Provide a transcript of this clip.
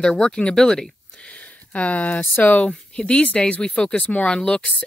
Their working ability. So these days we focus more on looks.